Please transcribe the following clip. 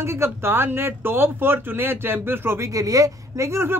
के कप्तान ने टॉप 4 चुने हैं चैंपियंस ट्रॉफी के लिए, लेकिन उसमें।